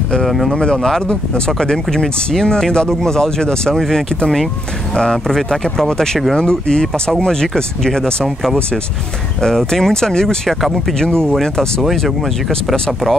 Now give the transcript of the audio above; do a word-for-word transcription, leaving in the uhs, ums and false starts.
Uh, meu nome é Leonardo, eu sou acadêmico de medicina, tenho dado algumas aulas de redação e venho aqui também uh, aproveitar que a prova está chegando e passar algumas dicas de redação para vocês. Uh, eu tenho muitos amigos que acabam pedindo orientações e algumas dicas para essa prova.